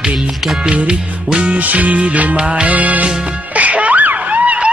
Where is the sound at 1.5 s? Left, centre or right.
Right.